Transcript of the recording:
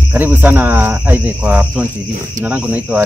Karibu sana Ivy kwa Uptone TV. Jina langu naitwa.